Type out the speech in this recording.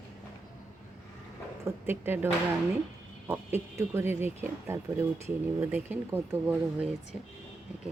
প্রত্যেকটা ডগা আমি একটু করে রেখে তারপরে উঠিয়ে নিব। দেখেন কত বড় হয়েছে।